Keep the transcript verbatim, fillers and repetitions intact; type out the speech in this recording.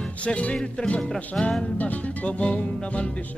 Se filtra en nuestras almas como una maldición.